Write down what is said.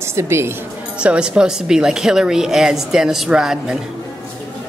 To be. So it's supposed to be like Hillary as Dennis Rodman.